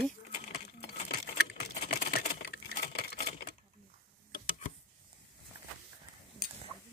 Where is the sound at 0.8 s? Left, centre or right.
Left.